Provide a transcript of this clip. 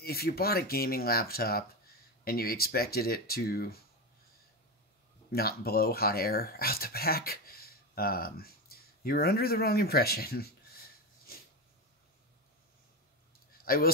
If you bought a gaming laptop and you expected it to not blow hot air out the back, you were under the wrong impression. I will